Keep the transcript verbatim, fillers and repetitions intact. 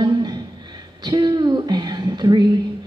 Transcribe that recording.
One, two, and three.